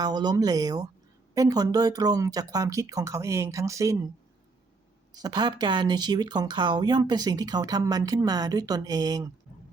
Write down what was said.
ล้มเหลว เป็นผลโดยตรงจากความคิดของเขาเองทั้งสิ้น สภาพการณ์ในชีวิตของเขาย่อมเป็นสิ่งที่เขาทำมันขึ้นมาด้วยตนเอง